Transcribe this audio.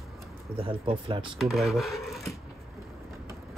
with the help of flat screwdriver.